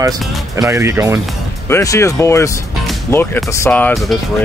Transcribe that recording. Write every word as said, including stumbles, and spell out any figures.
And I gotta get going. There she is, boys. Look at the size of this rig.